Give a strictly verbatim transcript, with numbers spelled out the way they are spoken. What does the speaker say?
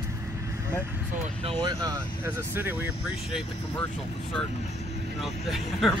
So, no, uh, as a city, we appreciate the commercial for certain. You know,